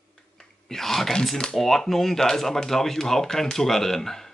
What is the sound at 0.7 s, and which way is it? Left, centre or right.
Speech, centre.